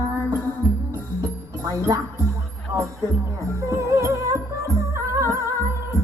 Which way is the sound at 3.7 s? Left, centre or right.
Right.